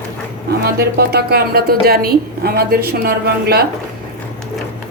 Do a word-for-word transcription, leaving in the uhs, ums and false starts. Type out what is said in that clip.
আমাদের পতাকা আমরা তো জানি, আমাদের সোনার বাংলা।